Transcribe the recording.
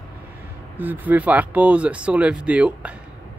Vous pouvez faire pause sur la vidéo.